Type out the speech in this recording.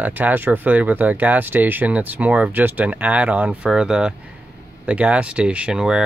Attached or affiliated with a gas station, it's more of just an add-on for the gas station, where